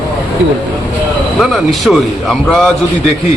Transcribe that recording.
কি বলবেন? না না, নিশ্চয়ই আমরা যদি দেখি।